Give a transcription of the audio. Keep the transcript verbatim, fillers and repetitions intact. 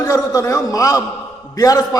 జరుగుతున్నాయో మా బీఆర్ఎస్.